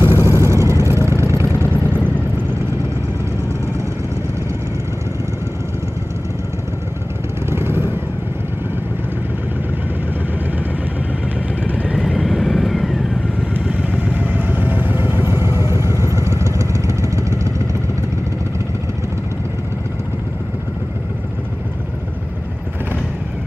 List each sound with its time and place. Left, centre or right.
0.1 s vehicle: left
0.5 s vehicle: right
1.4 s vehicle: left
7.4 s vehicle: right
12.0 s vehicle: centre
13.7 s vehicle: right
15.6 s vehicle: right
15.9 s vehicle: left
16.2 s vehicle: right